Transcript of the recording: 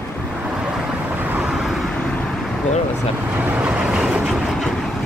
Rất là sạch.